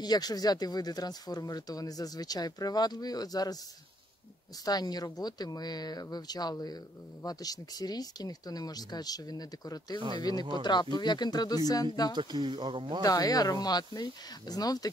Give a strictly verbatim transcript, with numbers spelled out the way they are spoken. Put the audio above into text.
Якщо взяти види трансформери, то вони зазвичай привабливі. От зараз останні роботи ми вивчали ваточник сирійський, ніхто не може сказати, що він не декоративний, він А, ну, і гарно. І- потрапив як інтродуцент. І, і, і, да. такий аромат. Да, і ароматний. Знов таки.